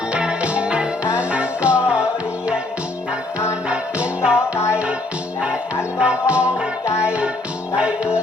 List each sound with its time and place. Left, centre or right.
0.1 s music: right
3.7 s music: right
6.0 s music: right